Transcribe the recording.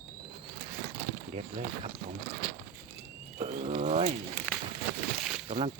เด็ดเลยครับผม เอ้ย กำลัง